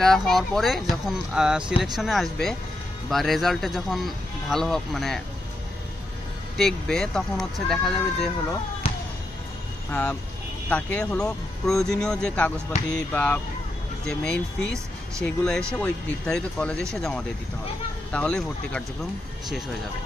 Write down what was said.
হওয়ার পরে যখন সিলেকশনে আসবে বা রেজাল্টে যখন ভালো মানে টেকবে, তখন হচ্ছে দেখা যাবে যে হলো তাকে হলো প্রয়োজনীয় যে কাগজপাতি বা যে মেইন ফিস সেগুলো এসে ওই নির্ধারিত কলেজে এসে জমা দিয়ে দিতে হবে, তাহলেই ভর্তি কার্যক্রম শেষ হয়ে যাবে।